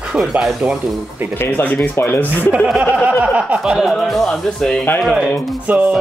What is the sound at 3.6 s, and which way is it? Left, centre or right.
Speech, centre.